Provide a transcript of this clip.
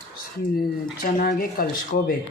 ಚೆನ್ನಾಗಿ ಕಲಿಸ್ಕೋಬೇಕು.